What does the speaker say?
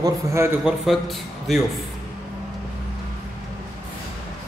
الغرفة هذه غرفة ضيوف.